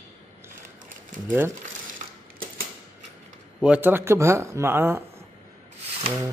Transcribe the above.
زين، وتركبها مع.